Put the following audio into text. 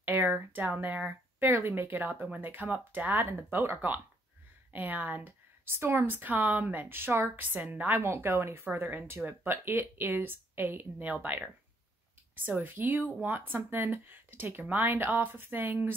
air down there, barely make it up. And when they come up, Dad and the boat are gone. And storms come and sharks, and I won't go any further into it, but it is a nail biter. So if you want something to take your mind off of things,